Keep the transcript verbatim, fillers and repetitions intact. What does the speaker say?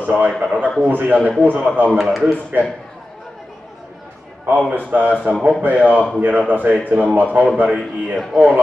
Aika. Rata kuusi Janne Kuusela Tammela Ryske. Hallista S M Hopeaa ja rata seitsemän Matt Holmberg I F.